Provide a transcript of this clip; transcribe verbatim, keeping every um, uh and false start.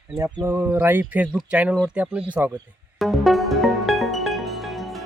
आणि आपलं राही फेसबुक चॅनलवरती आपलं बी स्वागत आहे.